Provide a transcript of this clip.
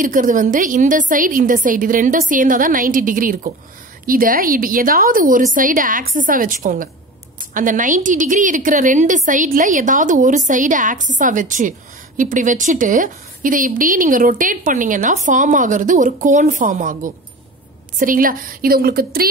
இருக்கிறது வந்து இந்த சைடு, இந்த சைடு, இது ரெண்டும் சேர்ந்தாதான் 90 டிகிரி இருக்கும். இதை ஏதாவது ஒரு சைடு ஆக்சிஸா வச்சுக்கோங்க. அந்த 90 டிகிரி இருக்கிற ரெண்டு சைட்ல ஏதாவது ஒரு சைடு ஆக்சிஸா வச்சு இப்படி வச்சுட்டு இதை இப்படி நீங்க ரொட்டேட் பண்ணீங்கன்னா ஃபார்ம் ஆகுறது ஒரு கோன் ஃபார்ம் ஆகும். சரிங்களா? இது உங்களுக்கு 3